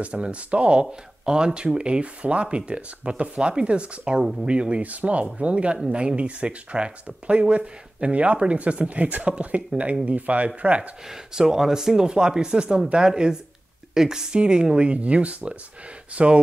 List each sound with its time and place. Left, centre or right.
0.0 s speech: right
11.1 s speech: centre; by 16.3 s right